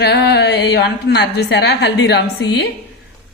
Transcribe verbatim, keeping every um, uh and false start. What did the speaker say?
ఇవి అంటున్నారు చూసారా, హల్దీరామ్స్ ఇవి.